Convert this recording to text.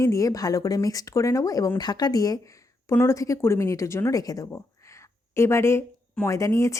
দিয়ে ভালো করে মিক্সড করে নেব এবং ঢাকা দিয়ে 15 থেকে 20 মিনিটের জন্য রেখে দেবো। এবারে ময়দা নিয়েছি।